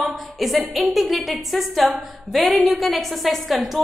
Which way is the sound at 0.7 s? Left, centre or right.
Centre.